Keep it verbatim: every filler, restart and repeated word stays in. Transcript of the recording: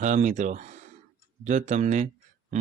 હા મિત્રો, જો તમને.